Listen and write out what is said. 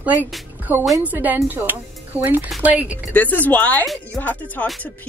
Like, coincidental. Like, this is why you have to talk to